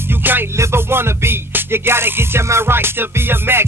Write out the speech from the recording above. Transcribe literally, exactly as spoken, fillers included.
You can't live a wannabe. You gotta get your mind right to be a max.